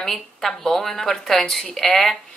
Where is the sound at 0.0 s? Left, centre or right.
Centre.